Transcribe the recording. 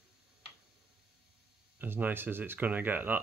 As nice as it's going to get.